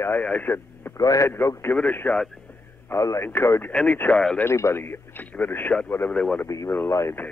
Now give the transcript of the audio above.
I said, go ahead, go give it a shot. I'll encourage any child, anybody, to give it a shot, whatever they want to be, even a lion tamer.